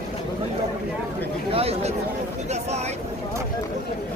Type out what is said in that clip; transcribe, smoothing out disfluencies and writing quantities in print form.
Guys, let's move to the side.